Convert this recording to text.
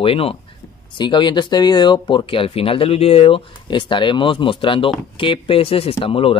Bueno, siga viendo este video porque al final del video estaremos mostrando qué peces estamos logrando.